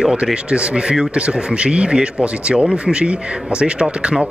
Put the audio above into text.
Oder ist das, wie fühlt er sich auf dem Ski, wie ist die Position auf dem Ski, was ist da der Knack?